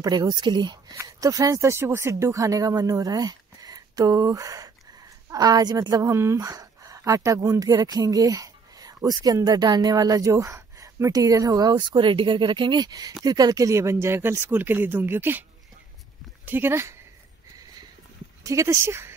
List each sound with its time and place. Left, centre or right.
0.1 s speech: right
1.0 s a woman's voice: right
11.7 s speech: right
16.4 s speech: right
18.4 s speech: right